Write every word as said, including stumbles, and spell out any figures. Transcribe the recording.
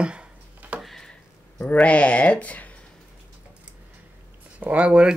Red. So I will